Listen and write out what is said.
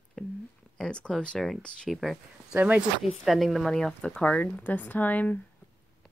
And it's closer and it's cheaper. So I might just be spending the money off the card this time.